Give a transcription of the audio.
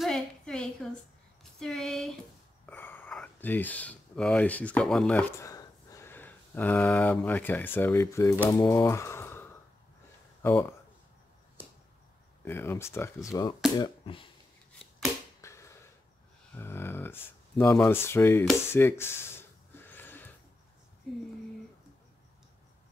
3 equals 3. Oh, jeez. Oh, she's got one left. Okay, so we do one more. Oh, yeah, I'm stuck as well. Yep. 9 minus 3 is 6.